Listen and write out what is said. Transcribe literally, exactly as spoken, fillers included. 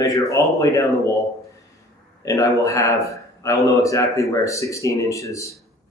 Measure all the way down the wall, and I will have, I will know exactly where sixteen inches.